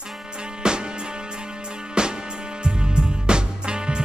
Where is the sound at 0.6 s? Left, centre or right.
Right.